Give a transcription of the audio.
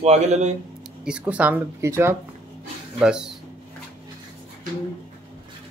वो आगे ले लो ये। इसको सामने खींचो आप, बस।